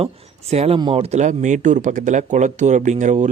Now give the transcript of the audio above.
சேலம் மாவட்டத்தில் மேட்டூர் பக்கத்தில் கொளத்தூர் அப்படிங்கிற ஊரில்.